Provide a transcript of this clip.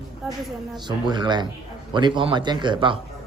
100%ครับ สมบูรณ์แข็งแรง วันนี้พร้อมมาแจ้งเกิดเปล่า